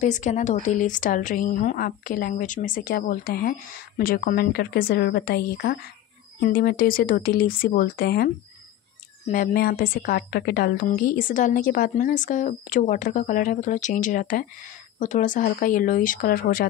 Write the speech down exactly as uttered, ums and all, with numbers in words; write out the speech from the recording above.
तो इसके अंदर धोती लीव्स डाल रही हूँ। आपके लैंग्वेज में से क्या बोलते हैं मुझे कमेंट करके ज़रूर बताइएगा। हिंदी में तो इसे धोती लीव्स ही बोलते हैं। मैं मैं यहाँ पे इसे काट करके डाल दूँगी। इसे डालने के बाद में ना इसका जो वाटर का कलर है वो थोड़ा चेंज हो जाता है, वो थोड़ा सा हल्का येलोइश कलर हो जाता है।